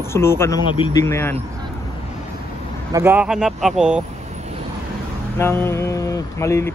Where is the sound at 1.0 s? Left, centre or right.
Centre.